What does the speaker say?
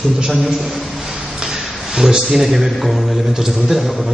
200 años, pues tiene que ver con elementos de frontera, ¿no? Como